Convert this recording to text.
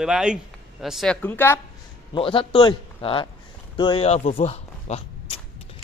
13 inch, xe cứng cáp, nội thất tươi. Đấy, tươi vừa vừa. Vâng.